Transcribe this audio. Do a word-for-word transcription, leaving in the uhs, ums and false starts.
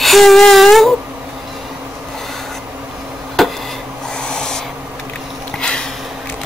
Hello?